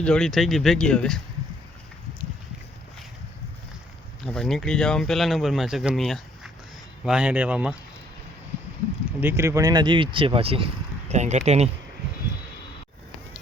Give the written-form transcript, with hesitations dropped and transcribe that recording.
જોડી થઈ ગઈ ભેગી હવે. ભાઈ નીકળી જવામાં પહેલા નંબરમાં છે ગમિયા, વાહે રહેવામાં. દીકરી પણ એના જેવી જ છે પાછી, ક્યાંય ઘટે નહીં.